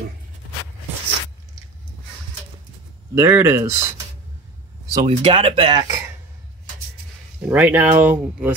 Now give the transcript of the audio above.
There it is. So we've got it back. And right now, let's